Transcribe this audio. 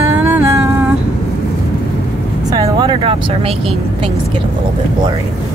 Sorry, the water drops are making things get a little bit blurry.